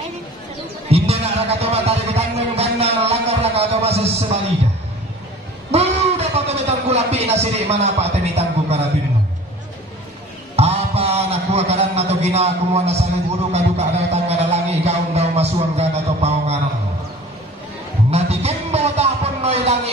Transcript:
Inde na raka to matarik tannun gannang langngan raka to masesse balida. Buda pa to metangku lambi'na siri' manapa' te mitangku karatunna. Apa nakua kadanna to kinaa kumua nasalebu duka-duka dao tangngana langi' gaun dao masuanggana to paonganan. Natikembo tang ponnoi langi'